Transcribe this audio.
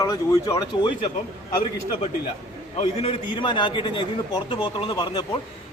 അവിടെ ചോദിച്ചു. അവിടെ ചോദിച്ചപ്പം അവർക്ക് ഇഷ്ടപ്പെട്ടില്ല. അപ്പോൾ ഇതിനൊരു തീരുമാനമാക്കിയിട്ട് ഞാൻ ഇതിൽ നിന്ന് പുറത്ത് പോകത്തുള്ളൂ എന്ന് പറഞ്ഞപ്പോൾ.